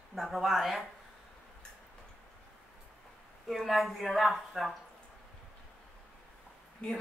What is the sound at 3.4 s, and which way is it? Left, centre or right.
Speech, centre.